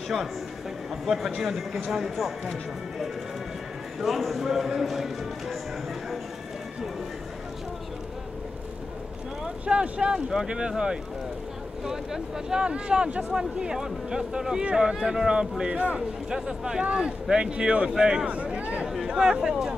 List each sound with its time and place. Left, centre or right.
1.0 s a man's voice: centre
4.0 s a man's voice: centre
9.7 s speech: right
11.8 s speech: centre
16.3 s speech: centre
19.0 s speech: centre